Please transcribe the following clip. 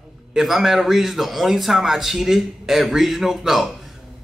If I'm at a regional, the only time I cheated at regional, no.